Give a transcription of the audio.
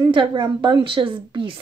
Into rambunctious beast.